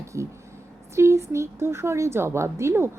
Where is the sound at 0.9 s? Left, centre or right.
Right.